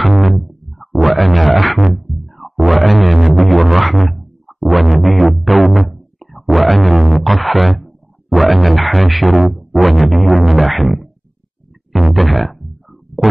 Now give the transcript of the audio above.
محمد، وأنا أحمد، وأنا نبي الرحمة ونبي التوبة، وأنا المقفى، وأنا الحاشر ونبي الملاحم. انتهى.